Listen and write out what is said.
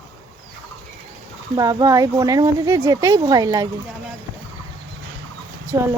বাবা, এই বনের মধ্যে দিয়ে যেতেই ভয় লাগে। চলো।